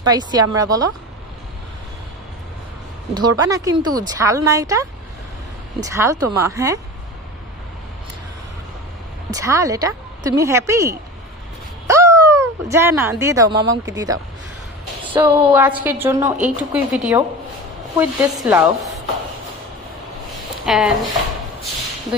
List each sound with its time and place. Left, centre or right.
0.0 s a woman's voice: centre
3.2 s a woman's voice: centre
9.3 s a woman's voice: centre
15.2 s a woman's voice: centre
20.6 s speech: centre